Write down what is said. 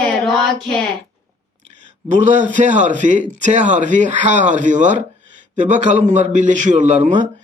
Ra, K. Burada F harfi, T harfi, H harfi var. Ve bakalım bunlar birleşiyorlar mı?